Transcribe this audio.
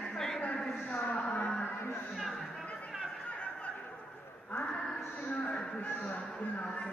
Победу одержала Анна Гущина. Анна Гущина вышла в финал.